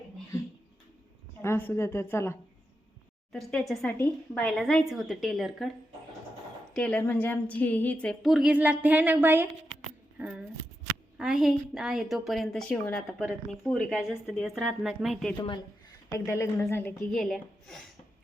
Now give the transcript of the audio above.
असू द्या तर चला. तर त्याच्यासाठी बायला जायचं होतं टेलरकड. टेलर म्हणजे आमची हीच आहे, पोरगीच लागते आहे ना बाई. हां, आहे आहे तोपर्यंत शिवून आता परत नाही. पोरी काय जास्त दिवस राहत नाहीत, माहिती आहे तुम्हाला, एकदा लग्न झालं की गेल्या.